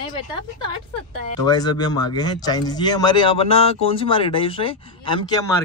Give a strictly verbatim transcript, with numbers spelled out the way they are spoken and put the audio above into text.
नहीं बेटा, अभी तो आठ सत्ता है। तो गाइस अभी हम आ गए हैं चाइनीज। ये हमारे यहाँ पर ना कौन सी मार्केट है इसमें, एम के एम मार्केट।